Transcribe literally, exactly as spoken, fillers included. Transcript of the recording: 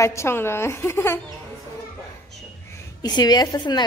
Pachón, ¿no? Y si hubieras puesto una